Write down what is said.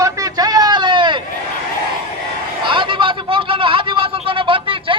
భర్తీ చేయాలి. ఆదివాసీ పోస్టులను ఆదివాసులతోనే భర్తీ.